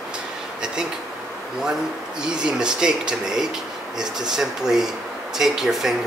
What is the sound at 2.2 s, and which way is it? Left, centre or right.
Speech, centre.